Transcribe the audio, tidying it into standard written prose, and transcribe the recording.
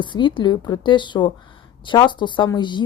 Висвітлює про те, що часто саме жінка.